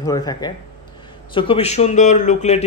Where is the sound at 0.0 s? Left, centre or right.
Centre.